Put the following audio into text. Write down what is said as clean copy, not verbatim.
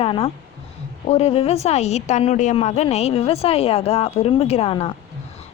ஒரு விவசாயி தன்னுடைய மகனை விவசாயியாக விரும்புகிறானா?